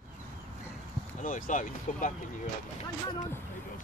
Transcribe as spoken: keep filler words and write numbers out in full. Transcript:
I know it's like when you come back and you're um,